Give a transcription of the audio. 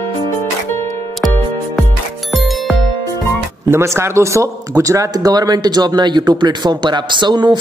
નમસ્કાર દોસ્તો, Gujarat government જોબના YouTube platform પર આપ સૌનું